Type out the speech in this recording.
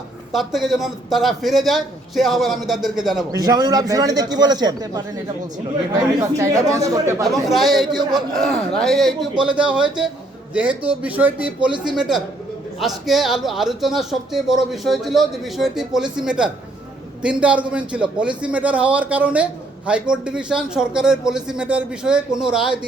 তার থেকে যেন তারা ফিরে যায়, সে আহ্বান আমি তাদেরকে জানাবো। মির্জা শামীমুল, আপনি শুনানিতে কি বলেছেন? করতে পারেন এটা বলছিল, নির্বাহী বিভাগ চাইলে চেঞ্জ করতে পারে। এবং রায়ে এইটিও বলে দেওয়া হয়েছে, যেহেতু বিষয়টি পলিসি ম্যাটার, আজকে আলোচনার সবচেয়ে বড় বিষয় ছিল যে বিষয়টি পলিসি ম্যাটার, তিনটা আর্গুমেন্ট ছিল। পলিসি ম্যাটার হওয়ার কারণে high court division সরকারের পলিসি ম্যাটার বিষয়ে কোনো রায়।